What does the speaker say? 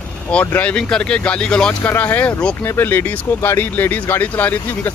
और ड्राइविंग करके गाली गलौज कर रहा है। रोकने पे लेडीज़ को लेडीज़ गाड़ी चला रही थी, उनके।